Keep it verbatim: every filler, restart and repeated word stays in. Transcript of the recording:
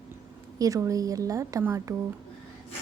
ಈರುಳ್ಳಿ ಎಲ್ಲ, ಟಮಾಟೊ.